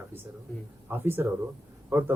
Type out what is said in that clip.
Officer ಅವರು. ಅವ್ರು.